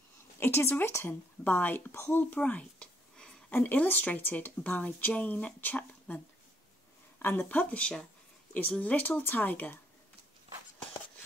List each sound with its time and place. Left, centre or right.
0.4 s speech: left
1.4 s speech: centre
2.3 s a sound: centre
3.5 s speech: left